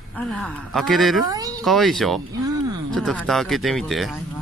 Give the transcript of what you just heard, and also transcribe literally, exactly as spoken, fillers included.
あら。開けれる？かわいいでしょ？うん。ちょっと蓋開けてみて。